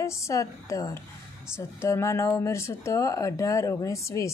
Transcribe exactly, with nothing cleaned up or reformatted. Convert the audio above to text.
સત્તર. સત્તરમાં નવ ઉમેરશું તો અઢાર, ઓગણીસ, વીસ.